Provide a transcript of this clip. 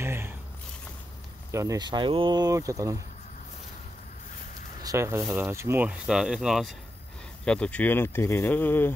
Cho nên sai ô cho tao sai là chỉ mua nó cho tụi chuyện này từ nữa.